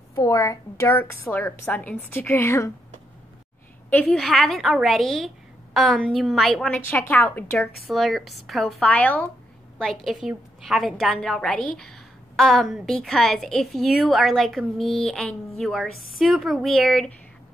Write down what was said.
For Dirk Slurps on Instagram. If you haven't already, you might want to check out Dirk Slurps' profile, like if you haven't done it already. Because if you are like me and you are super weird,